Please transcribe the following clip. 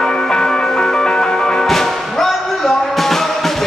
Riding along.